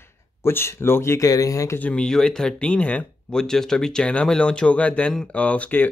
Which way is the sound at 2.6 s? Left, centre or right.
Left.